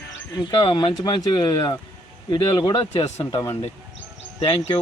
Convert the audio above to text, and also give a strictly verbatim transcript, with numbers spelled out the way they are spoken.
ఇంకా మంచి మంచి వీడియోలు కూడా చేస్తుంటామండి. Thank you.